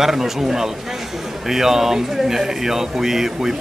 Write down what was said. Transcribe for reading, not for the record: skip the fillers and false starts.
Pärnu suunal ja kui.